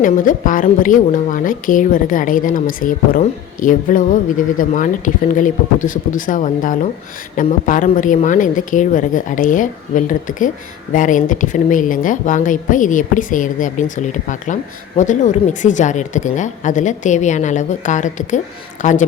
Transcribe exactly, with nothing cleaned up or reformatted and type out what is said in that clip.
நமது பாரம்பரிய உணவான கேழ்வரகு அடை தான் நம்ம செய்ய போகிறோம். எவ்வளவோ விதவிதமான டிஃபன்கள் இப்போ புதுசு புதுசாக வந்தாலும் நம்ம பாரம்பரியமான இந்த கேழ்வரகு அடையை வெல்றதுக்கு வேறு எந்த டிஃபனுமே இல்லைங்க. வாங்க இப்போ இது எப்படி செய்கிறது அப்படின்னு சொல்லிட்டு பார்க்கலாம். முதல்ல ஒரு மிக்சி ஜார் எடுத்துக்கோங்க. அதில் தேவையான அளவு காரத்துக்கு காஞ்ச